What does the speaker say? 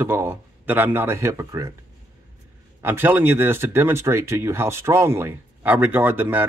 Of all, that I'm not a hypocrite. I'm telling you this to demonstrate to you how strongly I regard the matter.